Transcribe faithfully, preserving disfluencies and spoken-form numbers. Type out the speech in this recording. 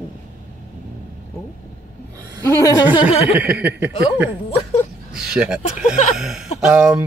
Oh. Oh. Shit. Um.